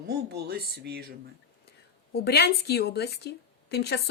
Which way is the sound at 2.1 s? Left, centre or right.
Left.